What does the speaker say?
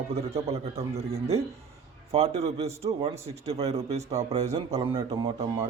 ధర అయితే పలకటం జరిగింది. ₹40 to ₹165 top price in Palamaner tomato market.